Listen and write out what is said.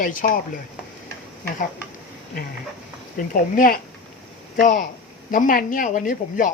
ใจชอบเลย นะครับ ส่วนผมเนี่ย ก็น้ำมันเนี่ยวันนี้ผมเหยาะ